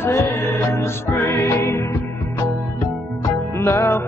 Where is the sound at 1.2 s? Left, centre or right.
Left.